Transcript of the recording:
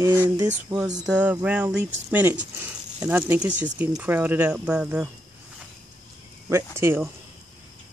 And this was the round leaf spinach. And I think it's just getting crowded out by the rat tail.